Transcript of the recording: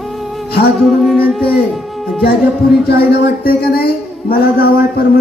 हात जोडून विनंती आहे, ज्या ज्या पुरीच्या आईला वाटतंय का नाही मला जावाय.